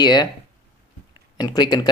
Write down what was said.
Here and click on.